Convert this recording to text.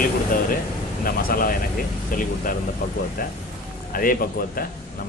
கொடுத்தவர் இந்த மசாலாவை எனக்கு சொல்லிக் கொடுத்தாரு. இந்த பக்குவத்தை, அதே பக்குவத்தை நம்ம.